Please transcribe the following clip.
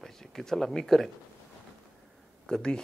पाहिजे की चला मी करेन. कधी.